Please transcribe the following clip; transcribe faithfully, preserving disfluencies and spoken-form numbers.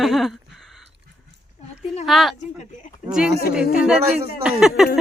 हा, जिंकते तिनं. सोडायचंच नाही.